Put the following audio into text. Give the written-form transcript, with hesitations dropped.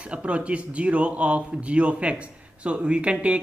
Approaches 0 of g of x. So we can take